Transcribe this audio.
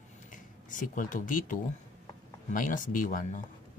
Is equal to V2 minus V1, no?